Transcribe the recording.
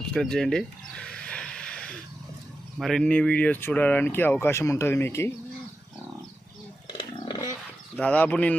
Subscribe చేయండి. మరిన్ని videos చూడడానికి అవకాశం ఉంటుంది మీకు. దాదాపు నేను.